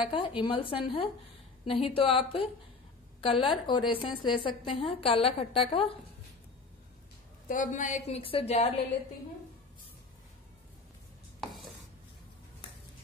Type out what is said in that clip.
का इमल्सन है, नहीं तो आप कलर और एसेंस ले सकते हैं काला खट्टा का। तो अब मैं एक मिक्सर जार ले लेती हूँ।